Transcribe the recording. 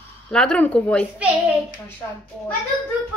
La drum cu voi. Mă duc după.